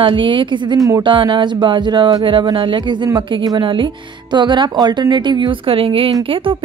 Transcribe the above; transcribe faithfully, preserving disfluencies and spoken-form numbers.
लिए, या किसी दिन मोटा अनाज बाजरा वगैरह बना लिया, किसी दिन मक्के की बना ली। तो अगर आप ऑल्टरनेटिव यूज़ करेंगे इनके तो।